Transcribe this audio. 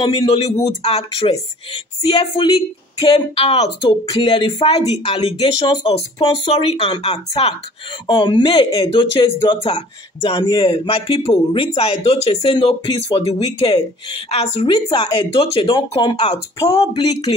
Nollywood actress, tearfully came out to clarify the allegations of sponsoring an attack on May Edochie's daughter, Danielle. My people, Rita Edochie say no peace for the wicked. As Rita Edochie don come out publicly.